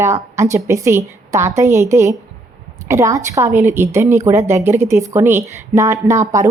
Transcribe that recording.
అని చెప్పేసి తాతయ్య అయితే రాజ్ కావ్యలు ఇద్దరినీ కూడా దగ్గరికి తీసుకొని నా పరువు.